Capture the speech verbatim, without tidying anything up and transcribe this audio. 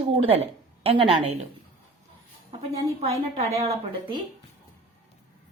കൂടുതൽ എങ്ങനെയാണേലും. അപ്പം ഞാൻ ഈ പതിനെട്ട് അടയാളപ്പെടുത്തി.